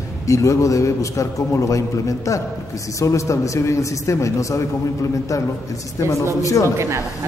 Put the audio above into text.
Y luego debe buscar cómo lo va a implementar, porque si solo estableció bien el sistema y no sabe cómo implementarlo, el sistema no funciona. Que nada.